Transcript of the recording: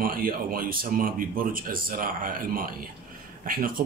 المائية أو ما يسمى ببرج الزراعة المائية. إحنا.